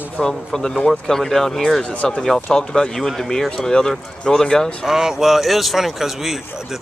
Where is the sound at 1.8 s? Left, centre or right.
Left.